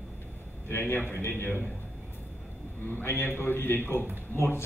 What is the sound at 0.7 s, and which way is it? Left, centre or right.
A man's voice, left.